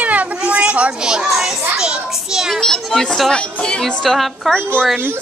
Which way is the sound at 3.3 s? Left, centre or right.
Centre.